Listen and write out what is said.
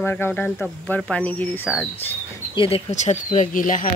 हमर गाँव डहन तो अब्बड़ पानी गिरिस आज। ये देखो छत पूरा गीला है।